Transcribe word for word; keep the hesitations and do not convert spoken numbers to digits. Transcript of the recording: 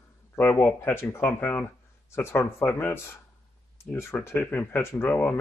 Drywall patching compound. Sets hard in five minutes. Used for taping and patching drywall.